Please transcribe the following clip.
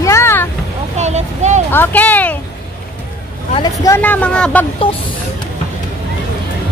Yeah. Okay, let's go. Okay. Let's go na mga bagtos.